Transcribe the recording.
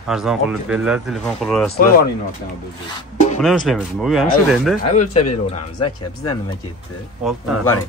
Arzon qilib beriladi, telefon qilaverasizlar. Qo'yib yuboring orqaga bu. Buni ham ishlaymizmi? U ham ishlaydi endi. Ha, o'lchab beraveramiz aka. Bizdan nima ketdi? Oltidan. Qarang.